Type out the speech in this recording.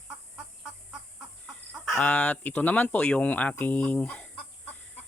At ito naman po yung aking